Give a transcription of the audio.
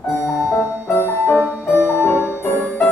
(no speech)